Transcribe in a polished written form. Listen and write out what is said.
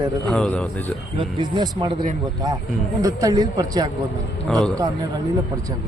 ಹೌದೌದು, ನಿಜ. ಇವತ್ತು ಬಿಸ್ನೆಸ್ ಮಾಡಿದ್ರೆ ಏನ್ ಗೊತ್ತಾ, ಒಂದ್ 10 ಹಳ್ಳಿಲಿ ಪರಿಚಯ ಆಗ್ಬೋದು ನಾನು, ಒಂದ್ 10-12 ಹಳ್ಳಿಲಿ ಪರಿಚಯ ಆಗ್ಬೋದು.